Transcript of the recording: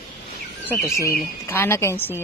Sa to sili. Kana kayong sili.